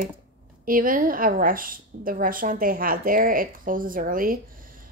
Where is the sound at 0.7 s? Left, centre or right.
Right.